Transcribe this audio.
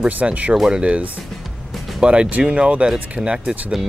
Sure what it is, but I do know that it's connected to the